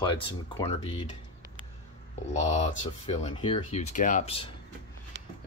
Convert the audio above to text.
Applied some corner bead, lots of fill in here, huge gaps.